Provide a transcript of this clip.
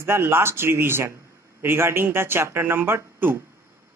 The last revision regarding the chapter number 2.